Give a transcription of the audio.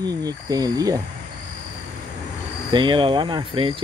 Pequenininha que tem ali, ó. Tem ela lá na frente.